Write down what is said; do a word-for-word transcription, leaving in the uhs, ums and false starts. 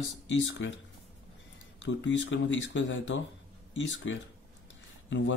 E square. તો two ઈ સ્ક્વેરમાંથી ઈ square જાય તો ઈ સ્ક્વેર. એનું.